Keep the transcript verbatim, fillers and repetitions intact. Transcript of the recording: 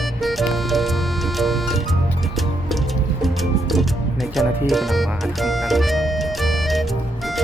ในเจ้าหน้าที่กำลังมาทำกัน